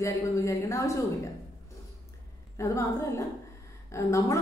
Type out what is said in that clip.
വിചാരിക്കുമെന്ന് വിചാരിക്കേണ്ട ആവശ്യവുമില്ല. അത് മാത്രമല്ല, നമ്മൾ.